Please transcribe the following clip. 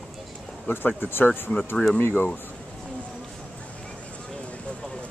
Looks like the church from the Three Amigos.